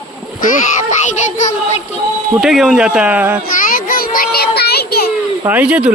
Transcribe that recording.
पाहिजे गणपती. कुठे घेऊन जातात? मला गणपती पाहिजे. पाहिजे तुला.